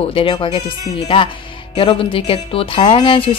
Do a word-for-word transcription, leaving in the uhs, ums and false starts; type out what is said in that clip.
내려가게 됐습니다. 여러분들께 또 다양한 소식